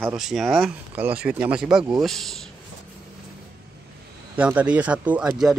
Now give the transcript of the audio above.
Harusnya kalau switchnya masih bagus, yang tadinya satu aja di